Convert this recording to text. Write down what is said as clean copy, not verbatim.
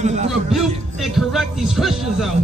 Rebuke and correct these Christians out.